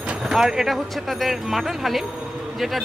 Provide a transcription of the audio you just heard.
আর এটা হচ্ছে তাদের মাটন হালিম, যেটা।